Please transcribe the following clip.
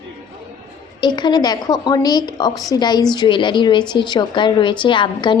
এখানে দেখো অনেক অক্সিডাইজ জুয়েলারি রয়েছে, চোকার রয়েছে, আফগানি।